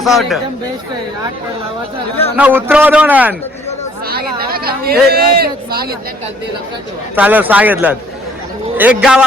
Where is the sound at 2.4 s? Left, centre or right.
Centre.